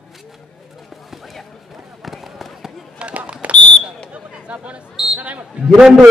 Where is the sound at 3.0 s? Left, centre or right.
Right.